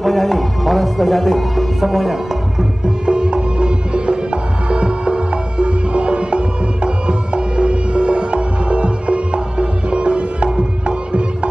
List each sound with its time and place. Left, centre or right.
0.0 s music: centre
3.1 s music: right